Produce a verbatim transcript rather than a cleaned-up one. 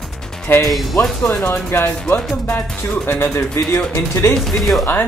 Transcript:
Hey, what's going on guys? Welcome back to another video. In today's video, I'm